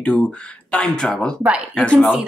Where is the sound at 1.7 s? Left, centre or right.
Centre.